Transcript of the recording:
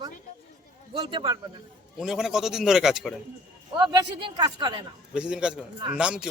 বলতে পারবো না। উনি ওখানে কতদিন ধরে কাজ করেন? ও বেশি দিন কাজ করে না। বেশি দিন কাজ করেন? নাম কি?